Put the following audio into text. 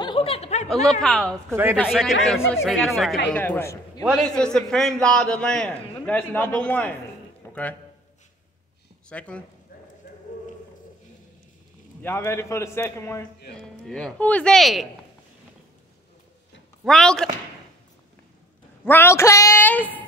Who got the paper? A little pause. Say the second answer. Say the second question. What is the supreme law of the land? That's number one. Okay. Second one. Y'all ready for the second one? Yeah. Who is that? Wrong class?